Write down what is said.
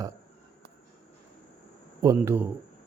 ಒಂದು.